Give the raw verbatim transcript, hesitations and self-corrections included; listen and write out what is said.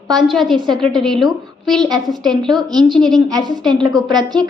పంచాయతీ సెక్రటరీలు, ఫీల్డ్ అసిస్టెంట్లు, ఇంజనీరింగ్ అసిస్టెంట్లకు ప్రత్యేక.